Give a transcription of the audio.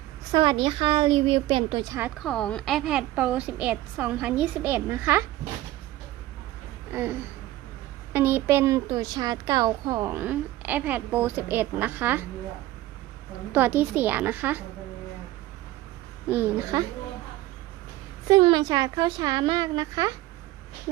สวัสดีค่ะ รีวิวเปลี่ยนตัวชาร์จของ iPad Pro 11 2021 นะคะ อันนี้เป็นตัวชาร์จเก่าของ iPad Pro 11 นะคะ ตัวที่เสียนะคะ นี่นะคะ ซึ่งมันชาร์จเข้าช้ามากนะคะ